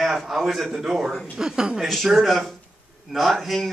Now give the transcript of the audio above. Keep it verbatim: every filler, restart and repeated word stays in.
Half, I was at the door, and sure enough, not hanging.